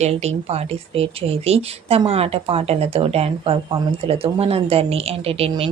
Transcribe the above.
Team participate చేసి తమ ఆటపాటలతో, డ్యాన్స్ పర్ఫార్మెన్స్లతో మనందరినీ ఎంటర్టైన్మెంట్.